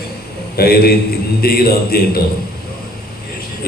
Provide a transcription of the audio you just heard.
Irene ഇന്ത്യയിൽ ആദ്യമായിട്ടാണ്.